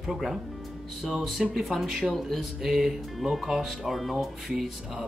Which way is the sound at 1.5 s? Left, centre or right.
Centre.